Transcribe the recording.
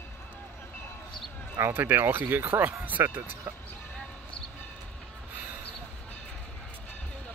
I don't think they all could get across at the time.